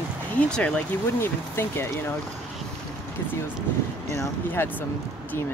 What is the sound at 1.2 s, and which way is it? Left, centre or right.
Speech, left.